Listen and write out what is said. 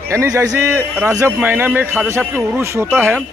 यानी जैसे रजब महीना में ख्वाजा साहब के उर्स होता है।